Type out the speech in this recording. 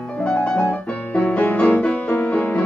(no speech)